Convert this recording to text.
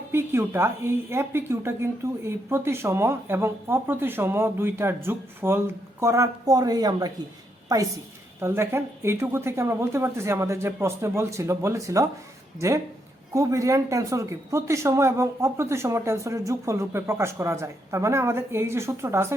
P কিউটা, এই AP কিউটা কিন্তু এই প্রতিসম এবং অপ্রতিসম দুইটার যোগফল করার পরেই আমরা কি পাইছি। তাহলে দেখেন, এইটুকু থেকে আমরা বলতে পারতেছি, আমাদের যে প্রশ্নে বলেছিল যে কোভেরিয়েন্ট টেন্সরকে প্রতিসম এবং অপ্রতিসম টেন্সরের যোগফল রূপে প্রকাশ করা যায়। তার মানে আমাদের এই যে সূত্রটা আছে।